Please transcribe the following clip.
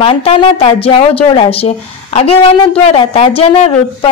માનતાના તાજિયાઓ જોડાશે. આગેવાનો દ્વારા તાજિયાના રૂટ પર.